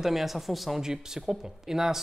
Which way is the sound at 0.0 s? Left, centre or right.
Centre.